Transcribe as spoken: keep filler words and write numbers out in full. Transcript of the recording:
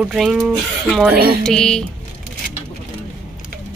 Drinks, morning tea.